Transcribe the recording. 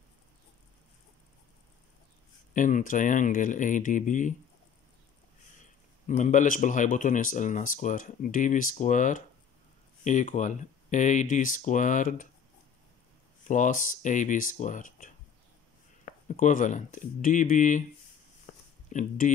In triangle ADB، بنبلش بال hypotenuse، قلنا square، DB square equal AD squared plus AB squared equivalent DB.